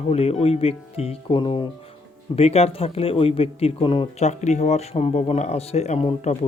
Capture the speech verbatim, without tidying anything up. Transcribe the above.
তাহলে ওই ব্যক্তি কোনো বেকার থাকলে ওই ব্যক্তির কোনো চাকরি হওয়ার সম্ভাবনা আছে এমনটা।